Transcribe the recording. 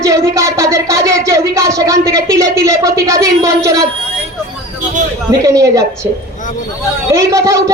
যে অধিকার, তাদের কাজের যে অধিকার, সেখান থেকে তিলে তিলে প্রতিটা দিন বঞ্চনার দিকে নিয়ে যাচ্ছে। এই কথা উঠে।